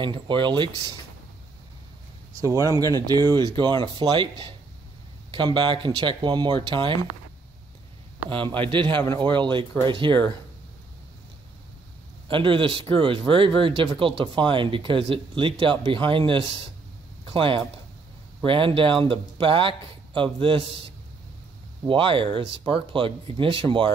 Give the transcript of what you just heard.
Oil leaks. So what I'm going to do is go on a flight, come back and check one more time. I did have an oil leak right here under the screw. It's very, very difficult to find because it leaked out behind this clamp, ran down the back of this wire, spark plug ignition wire.